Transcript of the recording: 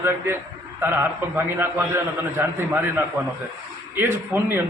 રાખજે, તારા હાથ પગ ભાંગી નાખવા છે અને તને જાનથી મારી નાખવાનો છે. એ જ ફોનની અંદર.